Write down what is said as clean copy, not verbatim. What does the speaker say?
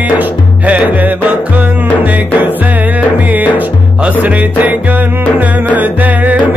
Hele bakın ne güzelmiş, hasreti gönlümü delmiş.